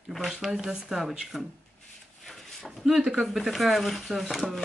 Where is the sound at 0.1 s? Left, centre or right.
Centre.